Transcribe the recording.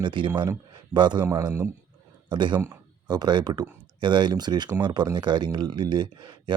തീരുമാനം ബാധകമാണെന്നും അദ്ദേഹം അഭിപ്രായപ്പെട്ടു. ഏതായാലും സുരേഷ് കുമാർ പറഞ്ഞ കാര്യങ്ങളിലെ.